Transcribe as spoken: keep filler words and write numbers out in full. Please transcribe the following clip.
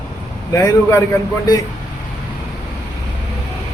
నెహ్రూ గారికి అనుకోండి.